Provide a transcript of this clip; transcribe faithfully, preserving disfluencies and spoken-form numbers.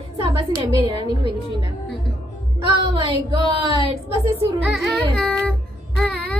Sawa basi niambie ni nani mimi imenishinda. Oh my God. Basi surudie. Ah, ah, ah.